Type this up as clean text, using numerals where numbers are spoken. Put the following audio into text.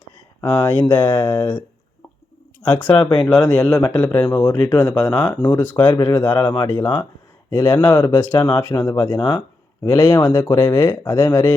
இந்த அக்ஷரா பெயிண்டில் வர இந்த yellow metal primer 1 litre வந்து பார்த்தீங்கன்னா 100 ஸ்கொயர் ஃபீட்டுக்கு தாராளமாக அடிக்கலாம். இதில் என்ன ஒரு பெஸ்ட்டான ஆப்ஷன் வந்து பார்த்தீங்கன்னா விலையும் வந்து குறைவு. அதேமாதிரி.